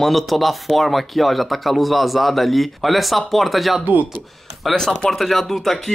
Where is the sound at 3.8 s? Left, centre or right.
Right.